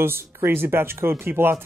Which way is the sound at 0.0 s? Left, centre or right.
Right.